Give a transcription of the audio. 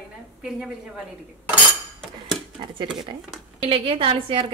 ഇങ്ങനെ പിരിഞ്ഞ പിരിഞ്ഞ പോലെ ഇരിക്കും. അരച്ചെടുക്കട്ടെ. ഇതിലേക്ക് താളിച്ച് ചേർക്കാം.